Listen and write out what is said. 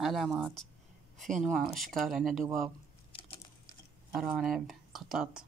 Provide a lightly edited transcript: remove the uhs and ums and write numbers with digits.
علامات. في أنواع وأشكال، عندنا دباب، أرانب، قطط.